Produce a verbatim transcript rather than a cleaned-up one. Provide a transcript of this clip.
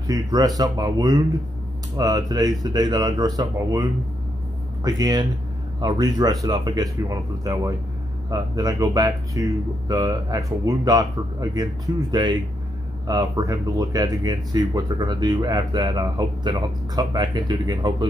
To dress up my wound. Uh, today's the day that I dress up my wound again. Uh, redress it up, I guess if you want to put it that way. Uh, then I go back to the actual wound doctor again Tuesday uh, for him to look at it again, see what they're gonna do after that. I hope they don't have to cut back into it again. Hopefully.